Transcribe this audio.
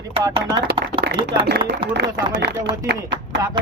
पाठवणार, हीच आम्ही पूर्ण समाजाच्या वतीने ताकद.